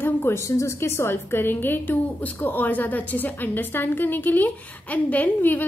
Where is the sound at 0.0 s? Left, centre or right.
Left.